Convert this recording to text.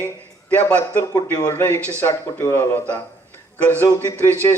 त्या 72 कोटीवरनं 160 कोटीवर आला होता. कर्ज होती 43.